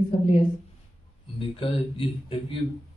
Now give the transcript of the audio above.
В лес. Because if you